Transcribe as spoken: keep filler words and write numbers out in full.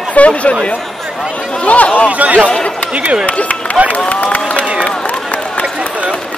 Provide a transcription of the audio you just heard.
Submission이에요? Submission이라고? 이게 왜? Submission이에요?